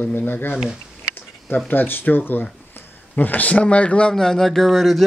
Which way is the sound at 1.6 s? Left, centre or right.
Left.